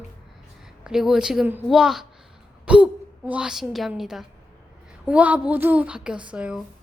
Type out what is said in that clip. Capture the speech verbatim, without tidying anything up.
그리고 지금 와, 푹! 와, 신기합니다. 와, 모두 바뀌었어요.